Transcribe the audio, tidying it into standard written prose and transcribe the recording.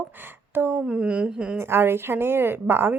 তো আর এখানে আমি।